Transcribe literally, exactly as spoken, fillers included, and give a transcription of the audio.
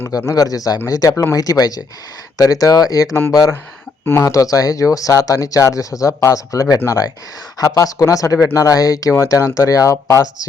करणं गरजेचं आहे, म्हणजे ते आपल्याला माहिती पाहिजे. तर इथं एक नंबर महत्त्वाचा आहे, जो सात आणि चार दिवसाचा पास आपल्याला भेटणार आहे. हा पास कोणासाठी भेटणार आहे किंवा त्यानंतर या पासची.